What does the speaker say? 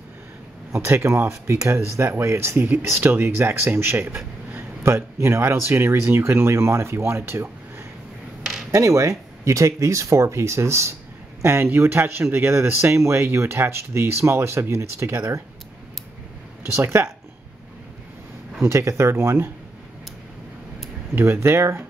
I'll take them off because that way it's still the exact same shape. But, you know, I don't see any reason you couldn't leave them on if you wanted to. Anyway, you take these four pieces and you attach them together the same way you attached the smaller subunits together, just like that. And take a third one, do it there.